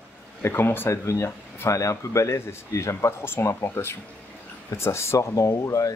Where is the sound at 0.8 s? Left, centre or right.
Left.